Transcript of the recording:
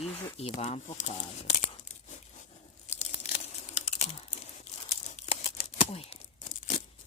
І вам покажу. Ой.